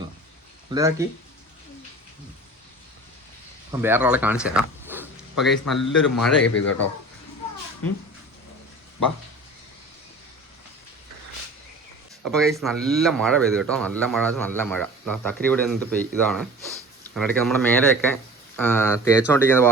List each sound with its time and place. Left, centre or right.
0.7 s speech: centre
3.7 s speech: centre
12.2 s speech: centre